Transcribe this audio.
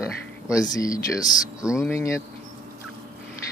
Was he just grooming it?